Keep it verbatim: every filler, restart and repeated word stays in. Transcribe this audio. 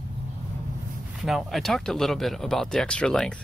Now, I talked a little bit about the extra length.